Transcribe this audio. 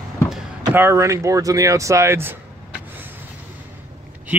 Power running boards on the outsides.